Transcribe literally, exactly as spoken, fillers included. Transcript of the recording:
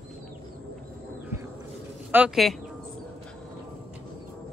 Okay.